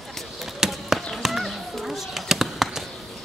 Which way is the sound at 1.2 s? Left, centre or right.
Centre.